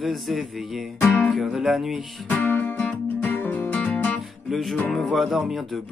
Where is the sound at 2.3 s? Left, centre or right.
Left.